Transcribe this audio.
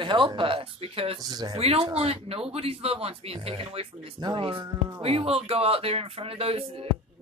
Help us, because we don't want nobody's loved ones being taken away from this place. No. We will go out there in front of those.